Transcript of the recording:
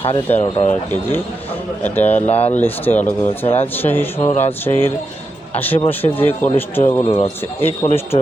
13.5 টাকা কেজি। এটা লাল লিস্টে আলু রয়েছে। রাজশাহী সহ রাজশাহীর আশেপাশে যে কোলেস্টোরগুলো আছে, এই কোলেস্টোর।